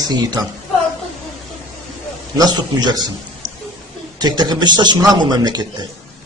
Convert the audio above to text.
Yiğitan. Nasıl tutmayacaksın? Tek takım Beşiktaş mı lan bu memlekette?